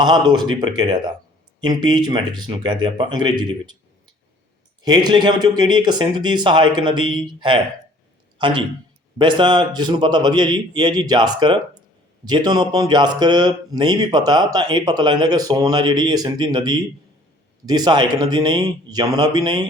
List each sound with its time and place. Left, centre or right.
0.0 s speech: centre
4.8 s a man's voice: centre